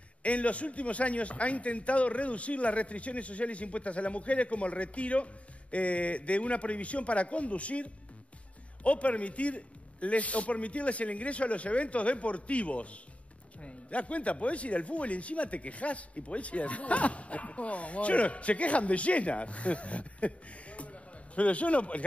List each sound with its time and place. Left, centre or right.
0.2 s speech: left